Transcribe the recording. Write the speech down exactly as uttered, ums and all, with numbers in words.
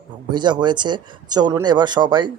ভেজা হয়েছে। চলুন এবার সবাই।